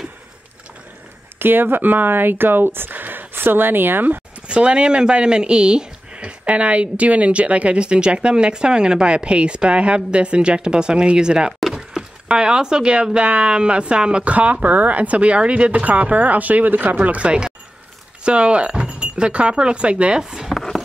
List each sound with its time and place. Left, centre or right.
1.4 s speech: right
4.5 s speech: right
11.6 s a sound: centre
12.3 s speech: centre
20.2 s speech: centre